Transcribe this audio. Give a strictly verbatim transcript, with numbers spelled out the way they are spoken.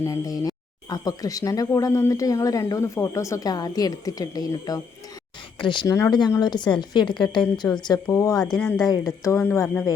ഉണ്ടായിന്. അപ്പോൾ കൃഷ്ണന്റെ കൂടെ നിന്നിട്ട് ഞങ്ങൾ രണ്ട് മൂന്ന് ഫോട്ടോസൊക്കെ ആദ്യം എടുത്തിട്ടുണ്ടായിന് കേട്ടോ. കൃഷ്ണനോട് ഞങ്ങളൊരു സെൽഫി എടുക്കട്ടെ എന്ന് ചോദിച്ചപ്പോൾ അതിനെന്താ എടുത്തോ എന്ന് പറഞ്ഞ്.